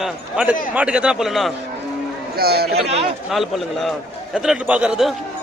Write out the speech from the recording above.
மாட்டுக்கு எத்தனை பல்லுண்ணா? 4 பல்லுங்களா? எத்தனை லிட்டர் பால் கறக்குது?